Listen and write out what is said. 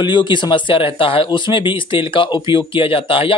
की समस्या रहता है उसमें भी इस तेल का उपयोग किया जाता है। या।